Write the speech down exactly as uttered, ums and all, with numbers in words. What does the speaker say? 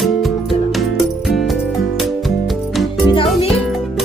चला. मी जाऊ मी.